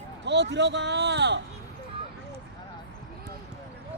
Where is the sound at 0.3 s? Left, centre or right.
Right.